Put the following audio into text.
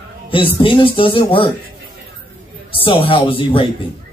His penis doesn't work. So how is he raping?